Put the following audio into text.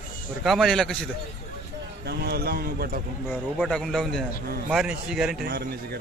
बरं, कामाला याला कशी तर? कामाला लावून उभा टाकून. बरं, उभा टाकून लावून देणार. मारण्याची गॅरंटी? मारण्याची.